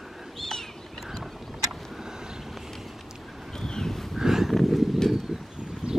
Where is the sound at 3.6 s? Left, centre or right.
Centre.